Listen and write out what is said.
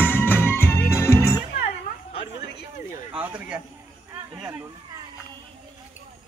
ආ ඔතන ගියා. එහෙ යන්න ඕනේ.